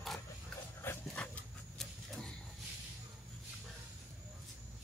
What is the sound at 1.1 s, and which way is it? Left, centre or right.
Dog, centre.